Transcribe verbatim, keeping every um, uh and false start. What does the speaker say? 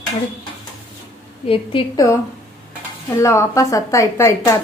ನೋಡಿ, ಎತ್ತಿಟ್ಟು ಎಲ್ಲ ವಾಪಸ್ ಹತ್ತ ಇತ್ತ ಇತ್ತ.